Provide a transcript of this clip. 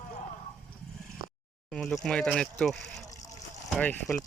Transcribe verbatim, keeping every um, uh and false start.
मुलुक मैदान आहे तोफ रायफल.